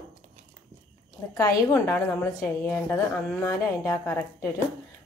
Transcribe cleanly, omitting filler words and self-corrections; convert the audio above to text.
ഇത് കൈ കൊണ്ടാണ് നമ്മൾ ചെയ്യേണ്ടത്, എന്നാലേ അതിന്റെ ആ കറക്റ്റൊരു